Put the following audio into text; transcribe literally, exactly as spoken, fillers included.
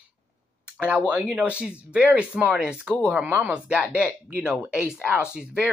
And I, you know, she's very smart in school. Her mama's got that, you know, aced out. She's very